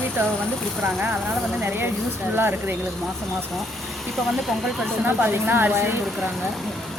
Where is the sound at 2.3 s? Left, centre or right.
Right.